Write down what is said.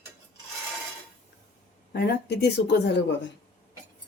आहे ना, किती सुकं झालं बघा.